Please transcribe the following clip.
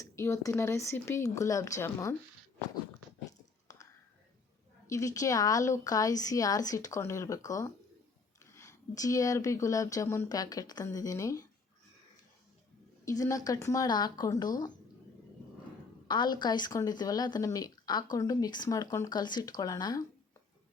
ಇವತ್ತಿನ ರೆಸಿಪಿ ಗುಲಾಬ್ ಜಾಮೂನ್. ಇದಕ್ಕೆ ಹಾಲು ಕಾಯಿಸಿ ಆರಿಸಿಟ್ಕೊಂಡಿರಬೇಕು. GRB gulab jamun packet ತಂದಿದ್ದೀನಿ. ಇದನ್ನು ಕಟ್ ಮಾಡಿ ಹಾಕ್ಕೊಂಡು, ಹಾಲು ಕಾಯಿಸ್ಕೊಂಡಿದ್ದೀವಲ್ಲ, ಅದನ್ನು ಹಾಕ್ಕೊಂಡು ಮಿಕ್ಸ್ ಮಾಡ್ಕೊಂಡು ಕಲಸಿಟ್ಕೊಳ್ಳೋಣ.